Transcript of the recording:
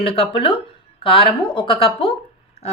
2 కప్పులు కారము, 1 కప్పు.